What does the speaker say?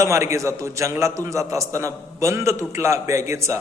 मार्गे जातो. जंगलातून जात असताना बंद तुटला बॅगेचा.